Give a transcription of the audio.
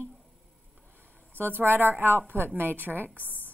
So let's write our output matrix.